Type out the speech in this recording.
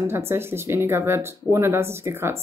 Tatsächlich weniger wird, ohne dass ich gekratzt.